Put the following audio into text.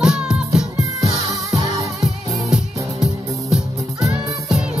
Love tonight. I need.